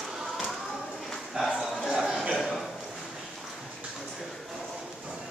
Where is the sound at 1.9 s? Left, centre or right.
Centre.